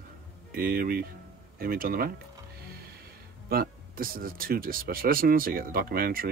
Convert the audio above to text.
Eerie image on the back. But this is a 2-disc special edition, so you get the documentary.